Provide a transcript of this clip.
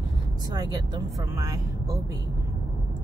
So I get them from my OB.